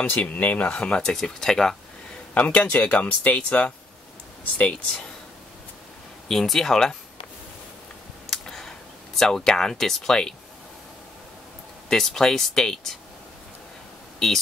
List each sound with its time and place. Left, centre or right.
0.0 s speech: left
0.7 s speech: left
2.3 s speech: left
6.2 s speech: centre
8.3 s a sound: centre
11.9 s speech: centre